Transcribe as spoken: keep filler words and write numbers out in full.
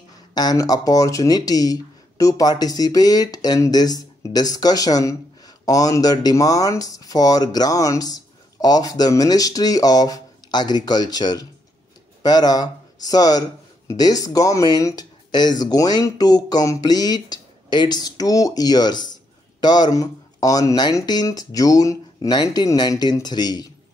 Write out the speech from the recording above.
An opportunity to participate in this discussion on the demands for grants of the Ministry of Agriculture. Para, sir, this government is going to complete its two years term on nineteenth June nineteen ninety-three.